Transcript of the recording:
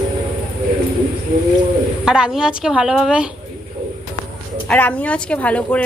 আর আমিও আজকে ভালো করে।